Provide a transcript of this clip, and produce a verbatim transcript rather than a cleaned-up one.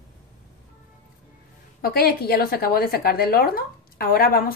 Ok, aquí ya los acabo de sacar del horno. Ahora vamos